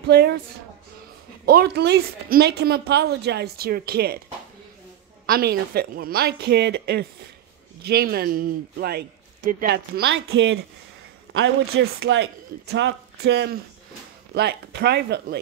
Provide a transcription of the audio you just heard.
Players? Or at least make him apologize to your kid. I mean, if it were my kid, if Jayman, like, did that to my kid, I would just, like, talk to him, like, privately.